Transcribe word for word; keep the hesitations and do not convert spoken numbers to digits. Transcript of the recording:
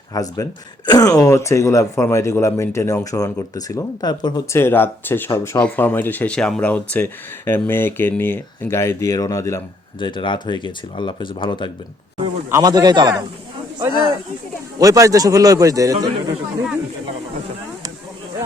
Husband, ও হচ্ছে এগুলা ফর্মালিটিগুলো মেনটেনে অংশগ্রহণ করতেছিল। তারপর হচ্ছে রাত শেষ, সব সব ফর্মালিটি শেষে আমরা হচ্ছে আহ, মেয়েকে নিয়ে গাড়ি দিয়ে রওনা দিলাম, যেটা রাত হয়ে গিয়েছিল। আল্লাহ হাফেজ, ভালো থাকবেন। আমাদের গাড়িতে আলাদা, ওই পাশ দিয়ে শফিউল্লাহ, ওই পাশ দিয়ে।